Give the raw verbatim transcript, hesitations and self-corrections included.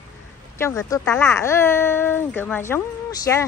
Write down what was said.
Cho người tôi ta là ơ, người mà giống xe.